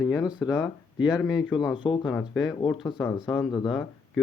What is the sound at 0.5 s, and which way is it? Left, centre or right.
A man's voice, centre.